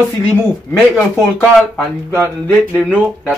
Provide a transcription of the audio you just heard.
Silly move. Make your phone call and let them know that.